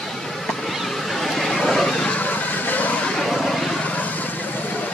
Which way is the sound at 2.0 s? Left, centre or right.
Left.